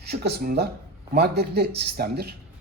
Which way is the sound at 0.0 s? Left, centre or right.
Right.